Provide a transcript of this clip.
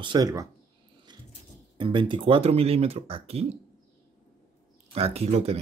Observa, en 24 milímetros aquí lo tenemos.